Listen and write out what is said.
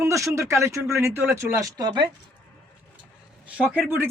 সুন্দর সুন্দর কালেকশনগুলো নিতে হলে চলে আসতে হবে শখের বুটিক্স।